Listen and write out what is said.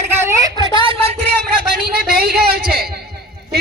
એક પ્રધાનમંત્રી હમણાં બનીને બેહી ગયો છે.